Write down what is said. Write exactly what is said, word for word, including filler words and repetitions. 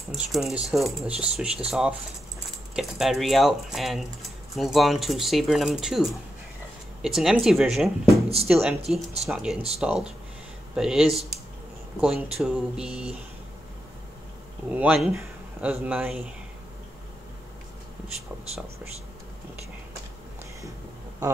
Unscrewing this hook, let's just switch this off, get the battery out, and move on to saber number two. It's an empty version. It's still empty. It's not yet installed, but it is going to be one of my, let me just pop this out first. Okay.